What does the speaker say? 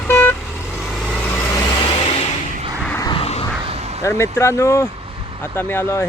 तर मित्रांनो, आता मी आलो.